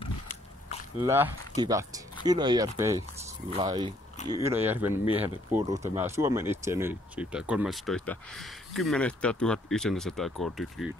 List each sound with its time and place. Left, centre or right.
0.0 s biting: centre
0.9 s speech: centre